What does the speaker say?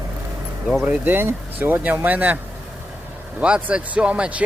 Добрий день. Сьогодні в мене 27.